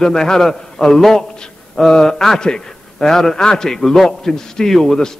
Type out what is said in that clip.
And they had a locked attic. They had an attic locked in steel with a